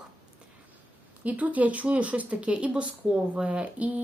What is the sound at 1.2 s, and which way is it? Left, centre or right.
Speech, right.